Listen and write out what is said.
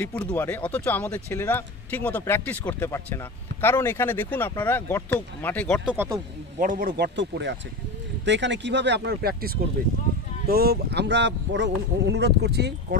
আলিপুরদুয়ারে, অথচ আমাদের ছেলেরা ঠিকমতো প্র্যাকটিস করতে পারছে না। কারণ এখানে দেখুন আপনারা গর্ত, মাঠে গর্ত, কত বড় বড় গর্ত পড়ে আছে। তো এখানে কিভাবে আপনারা প্র্যাকটিস করবে? তো আমরা বড় অনুরোধ করছি।